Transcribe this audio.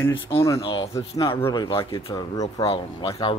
And it's on and off. It's not really like it's a real problem. Like I